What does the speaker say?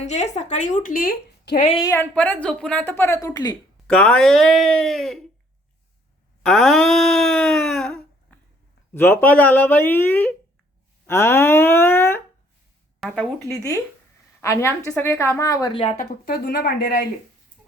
म्हणजे सकाळी उठली, खेळली आणि परत झोपून आता परत उठली. काय आ झोपा झाला बाई आ. आता उठली ती आणि आमचे सगळे कामं आवरले, आता फक्त धुणं भांडे राहिले.